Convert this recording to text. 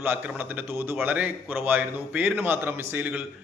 ആക്രമണത്തിന്റെ തോത് വളരെ കുറവായിരുന്നു. പേരിന് മാത്രം മിസൈലുകൾ